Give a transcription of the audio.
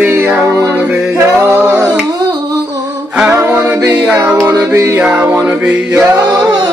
I wanna be yours. I wanna be, I wanna be, I wanna be yours.